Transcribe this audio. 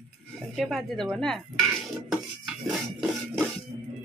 ଟିକେ ଭାଜିଦେବ ନା।